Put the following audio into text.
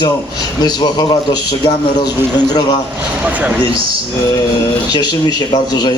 My z Łochowa dostrzegamy rozwój Węgrowa, więc cieszymy się bardzo, że